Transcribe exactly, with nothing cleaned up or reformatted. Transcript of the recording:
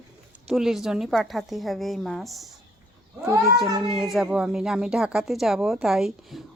তুলির জন্য পাঠাতে হবে এই মাছ, তুলির জন্য নিয়ে যাব আমি। আমি ঢাকাতে যাব, তাই।